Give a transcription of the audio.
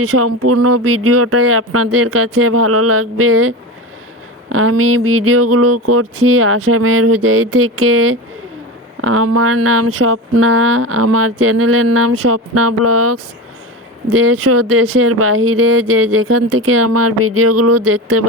সম্পূর্ণ ভিডিওটাই আপনাদের কাছে ভালো লাগবে। আমি ভিডিওগুলো করছি আসামের হোজাই থেকে। আমার নাম স্বপ্না, আমার চ্যানেলের নাম স্বপ্না ব্লগস। দেশ ও দেশের বাহিরে যে যেখান থেকে আমার ভিডিওগুলো দেখতে।